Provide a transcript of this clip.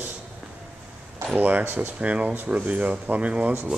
Little access panels where the plumbing was.